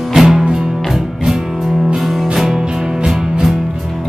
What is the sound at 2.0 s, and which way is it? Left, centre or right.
Music, centre.